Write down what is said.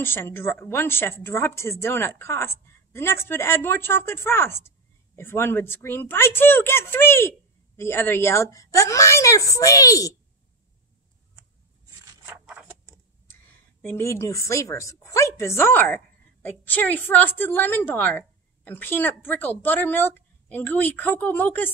One chef dropped his donut cost, the next would add more chocolate frost. If one would scream, "Buy two, get three!" the other yelled, "But mine are free!" They made new flavors, quite bizarre, like cherry frosted lemon bar, and peanut brickle buttermilk, and gooey cocoa mocha.